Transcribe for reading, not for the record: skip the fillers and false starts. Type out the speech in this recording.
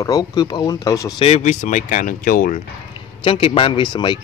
រកគឺប្អូនត្រូវសរសេរវិសមីការនឹងចូល។ អញ្ចឹងគេបានវិសមី